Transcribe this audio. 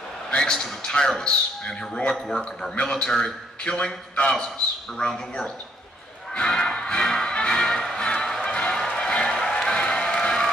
Thanks to the tireless and heroic work of our military, killing thousands around the world.